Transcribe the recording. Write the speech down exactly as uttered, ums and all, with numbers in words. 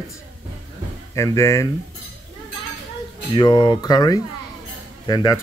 And then your curry. Then that's